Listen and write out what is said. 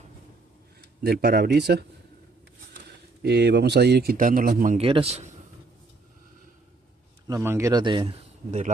Del parabrisas. Vamos a ir quitando las mangueras. La manguera del